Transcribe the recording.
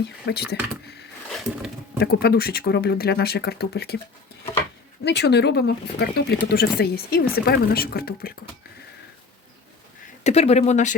Бачите, таку подушечку роблю для нашої картопельки. Нічого не робимо, в картоплі тут уже все є. І висипаємо нашу картопельку. Тепер беремо наші